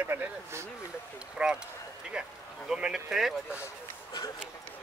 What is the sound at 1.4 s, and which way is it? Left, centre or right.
Speech, centre.